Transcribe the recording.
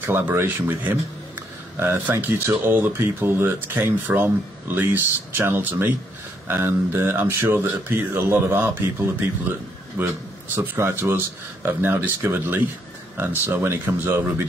Collaboration with him. Thank you to all the people that came from Lee's channel to me, and I'm sure that a lot of our people, the people that were subscribed to us, have now discovered Lee, and so when he comes over, he'll be